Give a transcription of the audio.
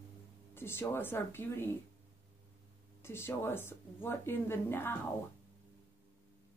To show us our beauty, to show us what in the now.